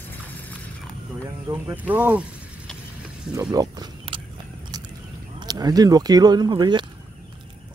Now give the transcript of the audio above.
Goyang dompet, bro. Goblok. Anjing 2 kilo ini mah brengsek.